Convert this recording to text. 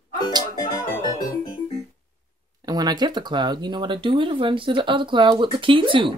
And when I get the cloud, you know what I do with it? I run to the other cloud with Lakitu.